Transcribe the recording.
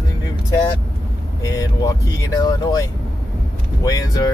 New tap in Waukegan, Illinois. Weigh-ins are